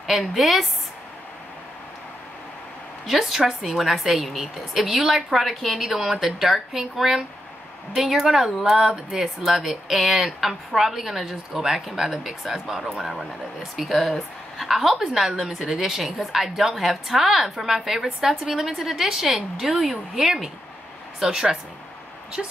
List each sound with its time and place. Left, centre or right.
0.0 s a woman's voice: centre
3.1 s a woman's voice: centre